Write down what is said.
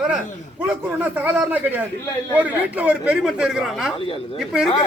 குலக்குருன்னா சாதாரண கிடையாது. ஒரு வீட்டுல ஒரு பெரிய மனுஷன் இருக்கிறான்னா இப்ப இருக்கிற.